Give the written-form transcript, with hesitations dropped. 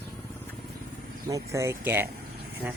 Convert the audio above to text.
ไม่เคยแกะนะ